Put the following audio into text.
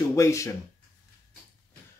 Situation.